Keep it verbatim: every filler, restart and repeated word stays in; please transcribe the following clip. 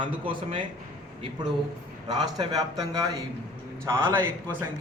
అందుకోసమే ఇప్పుడు రాష్ట్ర వ్యాప్తంగా ఈ చాలా ఎక్కువ సంఖ్య.